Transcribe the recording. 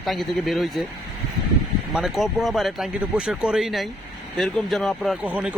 টাঙ্কি থেকে বের হয়েছে, মানে কল্পনা বাইরে, টাঙ্কি তো পরিষ্কার করেই নাই। এরকম যেন আপনারা কখনোই।